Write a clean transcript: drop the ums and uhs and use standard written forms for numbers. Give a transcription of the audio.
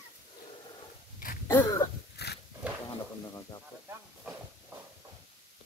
Handapeun tangkal capek.